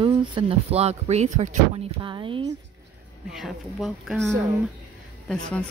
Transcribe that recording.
And the flock wreath for 25. We have welcome. This one's